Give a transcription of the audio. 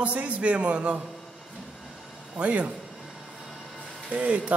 Vocês verem, mano, ó. Olha. Eita.